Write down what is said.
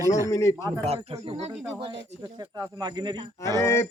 15 minute বাঘ থাকে। আরে।